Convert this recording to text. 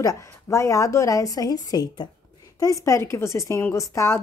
Vai adorar essa receita. Então, espero que vocês tenham gostado.